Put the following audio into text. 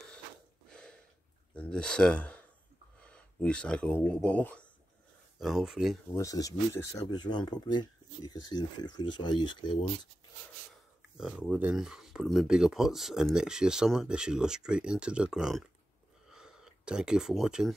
And this recycle water bottle. And hopefully, once this roots established around properly, you can see them straight through. That's why I use clear ones. We'll then put them in bigger pots, and next year summer they should go straight into the ground. Thank you for watching.